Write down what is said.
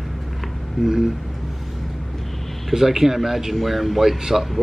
Because I can't imagine wearing white